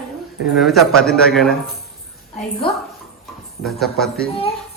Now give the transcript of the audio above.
ചപ്പാത്തി ഉണ്ടാക്കാണ്. ചപ്പാത്തി.